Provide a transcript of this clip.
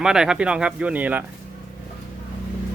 มาได้ครับพี่น้องครับอยู่นี่ละ